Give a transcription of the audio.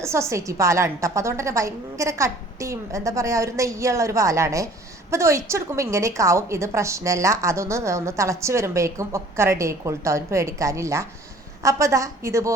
Society പാലാണ് കേട്ടോ. അപ്പോൾ അതുകൊണ്ട് തന്നെ ഭയങ്കര കട്ടിയും എന്താ പറയുക ഒരു നെയ്യുള്ള ഒരു പാലാണേ. അപ്പോൾ ഇത് ഒഴിച്ചെടുക്കുമ്പോൾ ഇങ്ങനെയൊക്കെ ആവും. ഇത് പ്രശ്നമല്ല, അതൊന്ന് തിളച്ച് വരുമ്പോഴേക്കും ഒക്കെ റെഡി ആയിക്കോളൂ കേട്ടോ, അതിന് പേടിക്കാനില്ല. അപ്പോൾ ദാ ഇതുപോലെ.